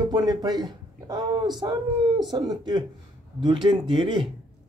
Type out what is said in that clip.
पनि भाइ सानो सानो त्यो धुल्टेन धेरै।